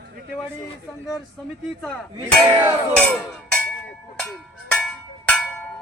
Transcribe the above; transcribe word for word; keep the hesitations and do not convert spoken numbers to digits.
विठेवाडी संघर्ष समितीचा.